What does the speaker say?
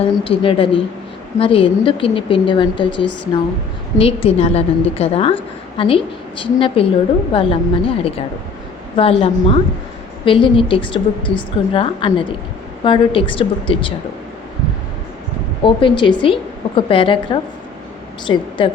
తినడని, మరి ఎందుకు ఇన్ని పిండి వంటలు చేస్తున్నావు, నీకు తినాలని ఉంది కదా అని చిన్న పిల్లోడు వాళ్ళమ్మని అడిగాడు. వాళ్ళమ్మ వెళ్ళి నీ టెక్స్ట్ బుక్ తీసుకునిరా అన్నది. వాడు టెక్స్ట్ బుక్ తెచ్చాడు. ఓపెన్ చేసి ఒక పారాగ్రాఫ్ శ్రద్ధగా.